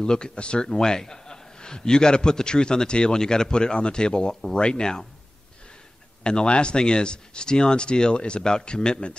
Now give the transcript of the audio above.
Look a certain way. You got to put the truth on the table, and you got to put it on the table right now. And the last thing is, Steel on Steel is about commitment.